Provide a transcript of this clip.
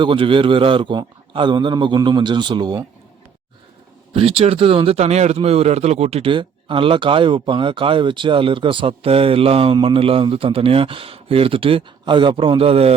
கொஞ்சம் வேறு வேறாக இருக்கும். அது வந்து நம்ம குண்டு மஞ்சள்னு சொல்லுவோம். பிரித்து எடுத்தது வந்து தனியாக எடுத்து போய் ஒரு இடத்துல கொட்டிட்டு நல்லா காய வைப்பாங்க. காய வச்சு அதில் இருக்கிற சத்தை எல்லாம் மண்ணெல்லாம் வந்து தனித்தனியாக எடுத்துகிட்டு அதுக்கப்புறம் வந்து அதை.